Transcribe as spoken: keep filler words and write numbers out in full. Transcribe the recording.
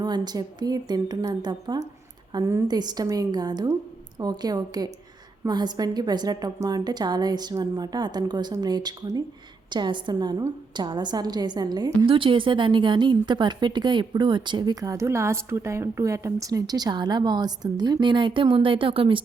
అని చెప్పి తింటున్నాను తప్ప అంత ఇష్టమేం కాదు. ఓకే ఓకే మా హస్బెండ్కి పెసరట్టు ఉప్మా అంటే చాలా ఇష్టం అనమాట. అతని కోసం నేర్చుకొని చేస్తున్నాను. చాలాసార్లు చేశానులే. ముందు చేసేదాన్ని కానీ ఇంత పర్ఫెక్ట్గా ఎప్పుడూ వచ్చేవి కాదు. Last two time two attempts నుంచి చాలా బాగా వస్తుంది. నేనైతే ముందైతే ఒక మిస్టేక్.